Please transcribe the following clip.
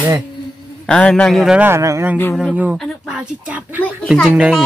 ນັ່ງຢູ່ລະ ນັ່ງຢູ່ ນັ່ງຢູ່. ອັນນັ້ນບ່າວຊິຈັບນະ. ເປັນຈັ່ງໃດ?